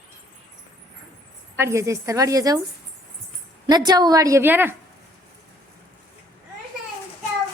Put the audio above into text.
વાડીએ જઈશ તાર વાડીએ જવું? નથી જવું વાડીએ વ્યારા.